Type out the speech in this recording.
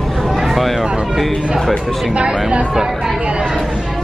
Fire our harpoons by pushing them round the flag.